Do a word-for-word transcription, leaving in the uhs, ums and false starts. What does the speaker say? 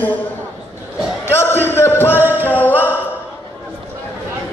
Katirde pajkala.